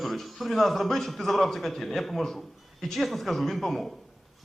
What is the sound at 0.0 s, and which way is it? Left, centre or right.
A man's voice, centre.